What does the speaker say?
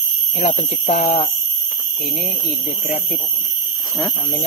Inilah pencipta ini ide kreatif. Hah? Namanya.